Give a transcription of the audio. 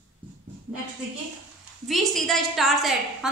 Next देखिए, we see the stars at, हम।